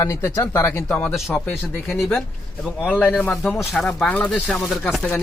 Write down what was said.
নিতে চান তারা কিন্তু আমাদের শপে এসে দেখে নেবেন এবং অনলাইনের মাধ্যমেও সারা বাংলাদেশে আমাদের কাছ থেকে।